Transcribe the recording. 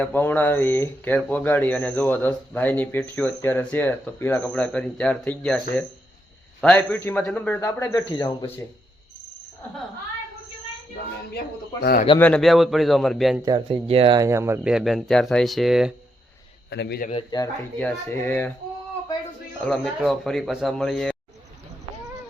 પવણાવી ઘેર પોગાડી અને જુઓ દોસ્ત, ભાઈની પીઠીઓ અત્યારે છે, તો પીળા કપડાં પહેરીને તૈયાર થઈ ગયા છે. ભાઈ પીઠીમાંથી નંબર તો આપણે બેઠી જાઉં પછી. હા, ગમે ને બે જ પડી. તો અમારે બેન તૈયાર થઈ ગયા. અહીંયા અમારે બે બેન તૈયાર થાય છે અને બીજા બધા તૈયાર થઈ ગયા છે. હલો મિત્રો, ફરી પાછા મળીએ.